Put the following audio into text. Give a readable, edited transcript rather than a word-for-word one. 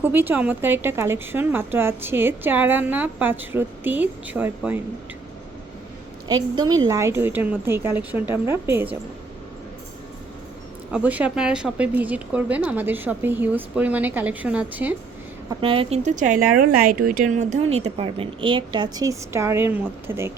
খুবই চমৎকার একটা কালেকশন, মাত্র আছে 4 আনা 5 রত্তি 6 পয়েন্ট। একদমই লাইট ওয়েটের মধ্যে এই কালেকশনটা আমরা পেয়ে যাব। অবশ্যই আপনারা শপে ভিজিট করবেন, আমাদের শপে হিউজ পরিমাণে কালেকশন আছে। আপনারা কিন্তু চাইলে আরও লাইট ওয়েটের মধ্যেও নিতে পারবেন। এই একটা আছে স্টারের মধ্যে, দেখেন।